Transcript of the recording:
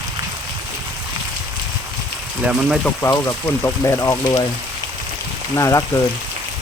แล้วมันไม่ตกเปล่ากับฝนตกแดดออกด้วย น่ารักเกิน